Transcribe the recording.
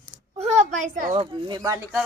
ओ भाई साहब। ओ, मैं बाहर निकल।